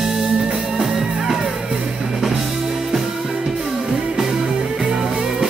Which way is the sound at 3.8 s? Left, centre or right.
Centre.